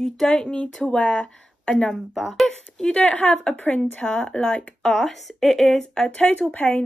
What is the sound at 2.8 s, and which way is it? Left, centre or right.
Speech, left.